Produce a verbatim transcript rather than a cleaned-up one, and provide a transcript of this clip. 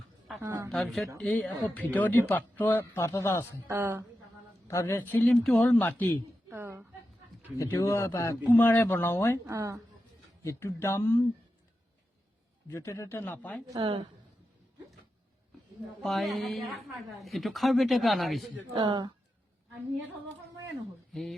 তাৰপিছত এই আকৌ ভিতৰেদি পাত্ৰ পাত এটা আছে। অ। তাৰপিছত চিলিমটো হ'ল মাটি। অ। এইটো বা- কুমাৰে বনাৱে। অ। এইটোৰ দাম য'তে ত'তে নাপায়। অ। পাই এইটো খাৰুপেটীয়াৰ পৰা অনা গৈছে। অ। এই।